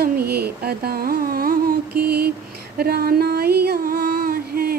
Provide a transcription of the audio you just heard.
ये अदाओं की रानाइयाँ हैं।